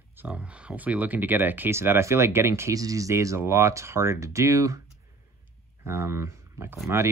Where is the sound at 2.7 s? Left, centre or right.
Right.